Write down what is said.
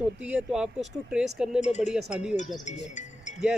होती है तो आपको उसको ट्रेस करने में बड़ी आसानी हो जाती है।